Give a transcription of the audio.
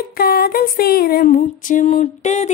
காதல் சேர மூச்சு முட்டுதே.